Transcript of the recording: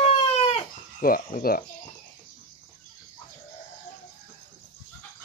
Kuak, kuak.